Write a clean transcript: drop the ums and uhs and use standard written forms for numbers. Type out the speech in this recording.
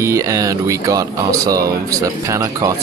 And we got ourselves a panna cotta.